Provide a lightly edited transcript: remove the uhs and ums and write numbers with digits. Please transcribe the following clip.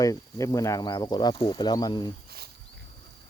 เล็บมือนางมาปรากฏว่าปลูกไปแล้วมัน